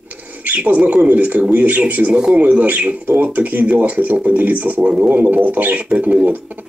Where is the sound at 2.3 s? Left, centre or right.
Right.